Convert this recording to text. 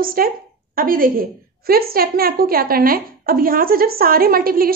Step. अभी देखिए fifth step में आपको क्या करना है, अब यहाँ से जब सारे मल्टीप्लिकेशन।